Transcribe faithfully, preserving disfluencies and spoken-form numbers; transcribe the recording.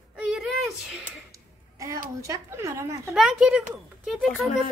İğrenç. Ee, olacak bunlar Ömer. Ben kedi kedi kakası.